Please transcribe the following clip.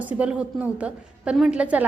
Possible होत नव्हतं, पण म्हटलं चला.